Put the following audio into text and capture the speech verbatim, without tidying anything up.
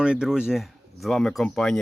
Шановні друзі, з вами компанія.